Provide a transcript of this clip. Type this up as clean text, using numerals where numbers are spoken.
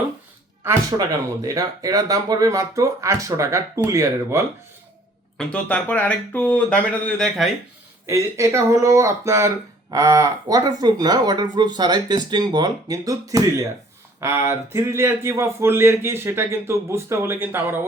800 টাকার মধ্যে। এটার দাম পড়বে মাত্র 800 টাকা, 2 লেয়ারের বল। তো তারপরে আরেকটু দামিটা যদি দেখাই, এই এটা হলো আপনার ওয়াটারপ্রুফ না, ওয়াটারপ্রুফ ছাড়াই পেস্টিং বল, কিন্তু 3 লেয়ার। আর 3 লেয়ার কি বা 4 লেয়ার কি সেটা কিন্তু বুঝতে হলে কিন্তু আমার।